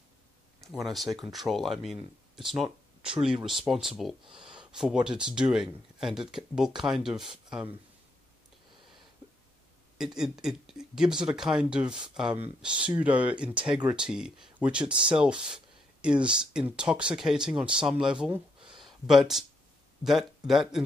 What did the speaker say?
When I say control, I mean it's not truly responsible for what it's doing, and it will kind of it gives it a kind of pseudo integrity, which itself is intoxicating on some level, but that